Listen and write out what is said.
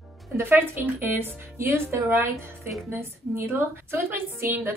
And the first thing is use the right thickness needle. So it might seem that